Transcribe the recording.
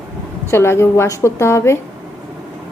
চলো আগে ওয়াশ করতে হবে।